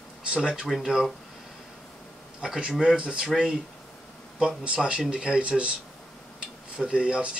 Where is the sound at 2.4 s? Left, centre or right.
Centre.